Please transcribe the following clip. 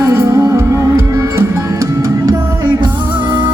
ได้บ่